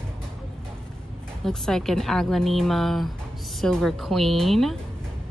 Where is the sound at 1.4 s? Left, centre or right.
Centre.